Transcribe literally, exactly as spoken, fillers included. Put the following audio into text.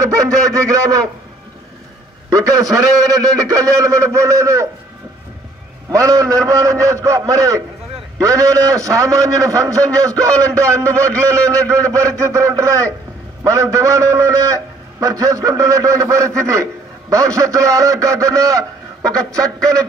పంచాయతీ గ్రామం ఇక్కడ సరైనటువంటి కళ్యాణ మండపం లేదు. మనం నిర్మాణం చేసుకో మరి ఏదైనా సామాన్యుని ఫంక్షన్ చేసుకోవాలంటే అందుబాటులో లేనటువంటి పరిస్థితులు ఉంటున్నాయి. మనం దివాణంలోనే మరి చేసుకుంటున్నటువంటి పరిస్థితి. భవిష్యత్తులో అలా కాకుండా ఒక చక్కని